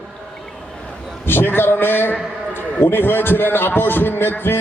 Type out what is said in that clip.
সে কারণে উনি হয়েছিলেন আপোষহীন নেত্রী।